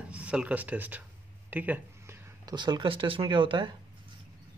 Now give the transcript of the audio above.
Sulcus test, ठीक है। तो सल्कस टेस्ट में क्या होता है?